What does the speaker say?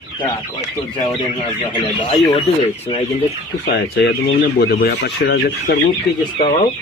Так, ось тут вже один раз заглядаю. О, дивіться, навіть індичка кусається. Я думав, не буде, бо я перший раз як шкарлупки діставав.